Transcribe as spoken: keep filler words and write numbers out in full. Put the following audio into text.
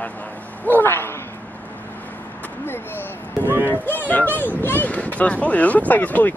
That's nice. In there. Yeah. So it's fully, it looks like it's fully.